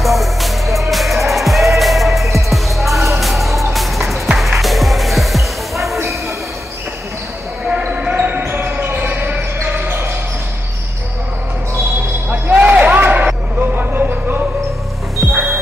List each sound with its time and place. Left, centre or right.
0.0 s music: centre
8.2 s basketball bounce: right
12.3 s basketball bounce: right
13.6 s a sound: right